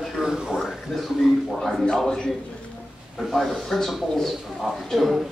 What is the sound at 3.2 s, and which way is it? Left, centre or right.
A man's voice, centre.